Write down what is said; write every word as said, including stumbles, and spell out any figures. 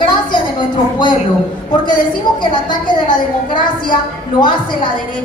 Democracia de nuestro pueblo, porque decimos que el ataque de la democracia lo hace la derecha.